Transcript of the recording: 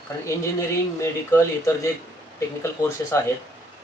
कारण engineering, medical, इतर जे टेक्निकल कोर्सेस आहेत.